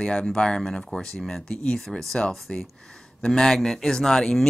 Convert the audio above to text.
The environment, of course, he meant the ether itself. The magnet is not emitting.